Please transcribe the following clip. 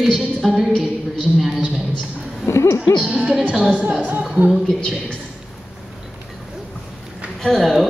Under Git version management. She's going to tell us about some cool Git tricks. Hello.